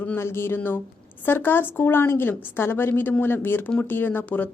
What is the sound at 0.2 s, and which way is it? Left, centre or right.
Speech, left.